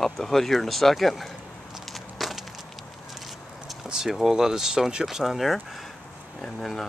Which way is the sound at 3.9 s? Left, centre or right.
Centre.